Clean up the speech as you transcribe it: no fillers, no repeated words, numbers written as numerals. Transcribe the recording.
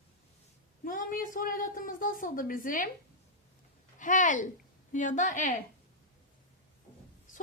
Mımi soru edatımız nasıldı bizim? Hel ya da e.